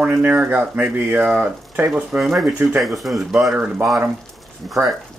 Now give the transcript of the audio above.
In there, I got maybe a tablespoon, maybe 2 tablespoons of butter in the bottom, some cracked